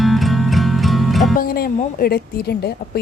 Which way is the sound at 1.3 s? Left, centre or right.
Left.